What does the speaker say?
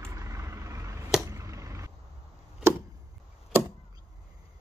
(no speech)